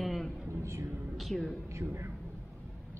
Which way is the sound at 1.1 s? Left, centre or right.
Centre.